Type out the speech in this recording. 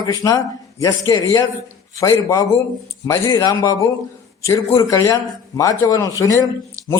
Krishna, SK Riyaz, fire Babu, Majili Rambabu, Cherukuru Kalyan, Machavaram Sunil.